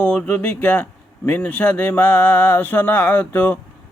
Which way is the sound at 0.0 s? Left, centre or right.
Centre.